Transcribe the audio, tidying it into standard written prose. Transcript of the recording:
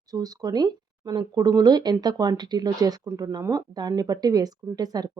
చూసుకొని మనం కుడుములు ఎంత క్వాంటిటీలో చేసుకుంటున్నామో దాన్ని బట్టి వేసుకుంటే సరిపోతుంది.